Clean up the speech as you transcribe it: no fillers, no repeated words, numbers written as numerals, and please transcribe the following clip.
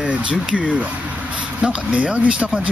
19ユーロ。なんか値上げした感じ。